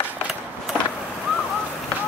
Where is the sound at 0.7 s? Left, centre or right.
Centre.